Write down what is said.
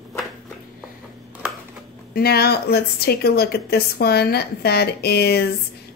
Now let's take a look at this one that is